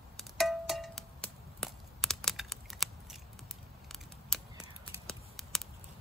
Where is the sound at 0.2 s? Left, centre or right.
Centre.